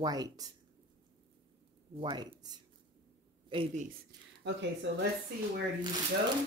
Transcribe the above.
White, white, ABs. Okay, so let's see where these go.